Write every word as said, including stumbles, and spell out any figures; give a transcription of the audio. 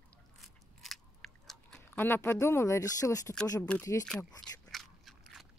Она подумала и решила, что тоже будет есть огурчик.